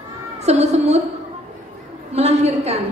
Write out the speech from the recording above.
Semut-semut melahirkan.